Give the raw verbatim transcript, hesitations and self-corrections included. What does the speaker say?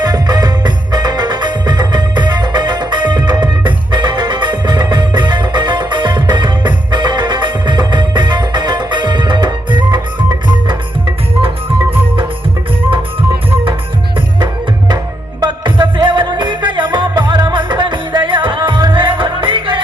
భక్తితో సేవలు నీకయమా భారమంత నీదయా.